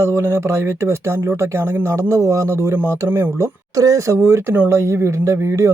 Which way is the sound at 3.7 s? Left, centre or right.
Right.